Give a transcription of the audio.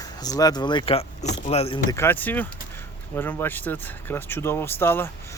З LED велика, з LED індикацією. Можемо бачити, тут якраз чудово встала.